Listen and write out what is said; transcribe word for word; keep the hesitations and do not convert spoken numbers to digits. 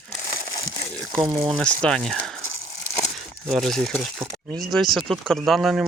В якому вони стані. Зараз їх розпакую. Мені здається, тут кардана немає.